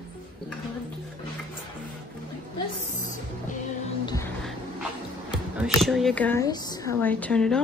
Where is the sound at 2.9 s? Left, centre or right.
Left.